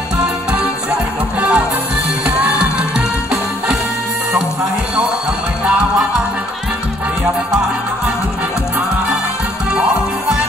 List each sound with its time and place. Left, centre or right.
1.4 s music: right